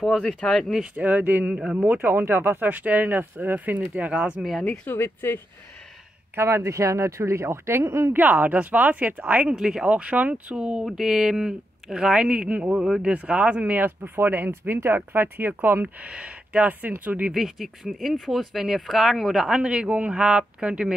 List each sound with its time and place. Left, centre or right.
0.0 s speech: centre
0.9 s speech: right
4.4 s speech: centre
4.8 s speech: left
6.3 s speech: right
7.8 s speech: right
8.1 s speech: right
10.6 s speech: centre
14.0 s speech: right
17.3 s speech: centre
19.6 s speech: centre
19.9 s speech: right
20.2 s speech: centre